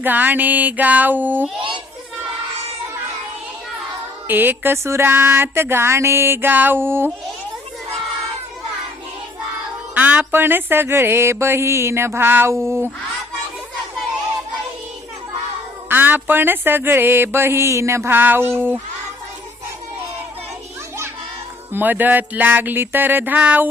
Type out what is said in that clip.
गाणे गाऊ, एक सुरात गाणे गाऊ. आपण सगळे बहीण भाऊ, आपण सगळे बहीण भाऊ. मदत लागली तर धावू.